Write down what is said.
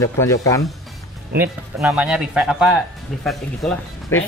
Tonjok-tonjokan. Ini namanya rivet apa? Rivet gitulah.